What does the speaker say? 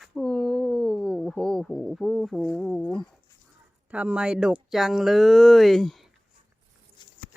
โอ้โหโหโหโห ทำไมดกจังเลย